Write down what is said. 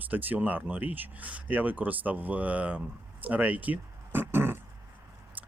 Стаціонарну річ. Я використав рейки.